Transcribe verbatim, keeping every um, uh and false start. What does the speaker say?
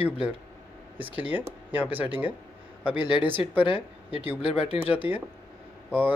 Tubular, इसके लिए यहाँ पे सेटिंग है। अब ये लेड एसिड पर है, ये ट्यूबलर बैटरी हो जाती है। और।